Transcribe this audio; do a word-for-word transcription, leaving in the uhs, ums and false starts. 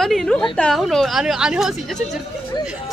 Ani nu hatta huno ani ani hoosii jechuun jirti.